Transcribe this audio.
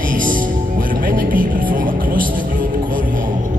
Place where many people from across the globe call home.